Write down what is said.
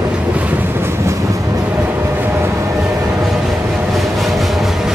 (no speech)